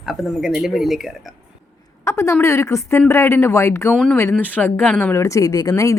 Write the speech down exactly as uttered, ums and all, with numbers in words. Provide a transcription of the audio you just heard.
അപ്പോൾ നമുക്ക് എന്തായാലും വീഡിയോയിലേക്ക് കിടക്കാം. അപ്പോൾ നമ്മുടെ ഒരു ക്രിസ്ത്യൻ ബ്രൈഡിന്റെ വൈറ്റ് ഗൗണിന് വരുന്ന ഷ്രഗാണ് നമ്മളിവിടെ ചെയ്തേക്കുന്നത്. ഇത്.